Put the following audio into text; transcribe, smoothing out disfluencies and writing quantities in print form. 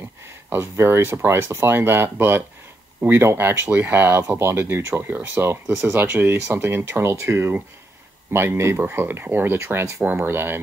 I was very surprised to find that, but we don't actually have a bonded neutral here. So this is actually something internal to my neighborhood or the transformer that I'm